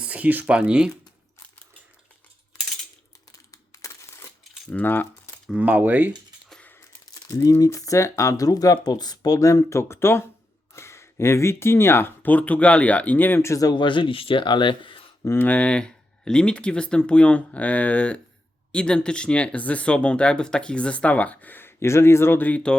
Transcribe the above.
Z Hiszpanii. Na małej limitce, a druga pod spodem to kto? Vitinha, Portugalia. I nie wiem, czy zauważyliście, ale limitki występują identycznie ze sobą, tak jakby w takich zestawach. Jeżeli jest Rodri, to